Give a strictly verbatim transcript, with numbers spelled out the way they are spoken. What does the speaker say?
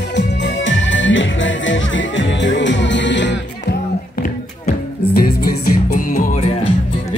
Миг надежды и любви. Здесь вблизи у моря.